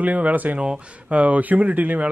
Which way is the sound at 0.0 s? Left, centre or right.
Right.